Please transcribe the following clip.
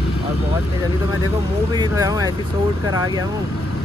और बहुत तेज़। अभी तो मैं देखो मुँह भी नहीं धोया हूँ, ऐसी सो उठ कर आ गया हूँ।